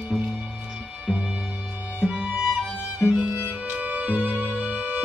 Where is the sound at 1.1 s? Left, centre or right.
Centre.